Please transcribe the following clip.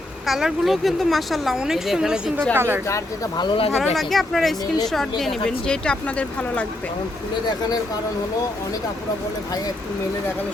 কালারগুলো কিন্তু মাশাআল্লাহ অনেক সুন্দর সুন্দর কালার। যার যেটা ভালো লাগে ভালো লাগে আপনারা স্ক্রিনশট দিয়ে নেবেন, যেটা আপনাদের ভালো লাগবে। কারণ খুলে দেখানোর কারণ হলো অনেক আপুরা বলে ভাই একটু মেলে দেখালে।